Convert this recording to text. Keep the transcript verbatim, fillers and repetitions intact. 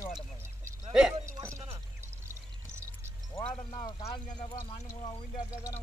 ஏ. ஓட்டம்னா கால் சேர்ந்தப்போ மண்ணு உயிர்ந்தா தானே.